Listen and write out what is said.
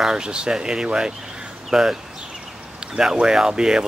hours to set anyway, but that way I'll be able